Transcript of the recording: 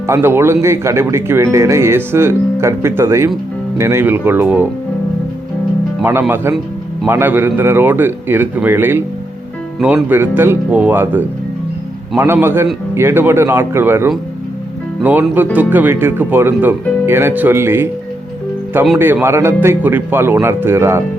அந்த ஒழுங்கை கடைபிடிக்க வேண்டிய என இயேசு கற்பித்ததையும் நினைவில் கொள்ளுவோம். மணமகன் மண விருந்தினரோடு இருக்கும் வேளையில் நோன்பிருத்தல் ஒவ்வாது. மணமகன் எடுபடு நாட்கள் வரும், நோன்பு துக்க வீட்டிற்கு பொருந்தும் என சொல்லி தம்முடைய மரணத்தை குறிப்பால் உணர்த்துகிறார்.